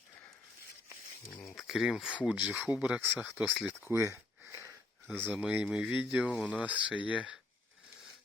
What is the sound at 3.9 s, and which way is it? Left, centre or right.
Speech, right.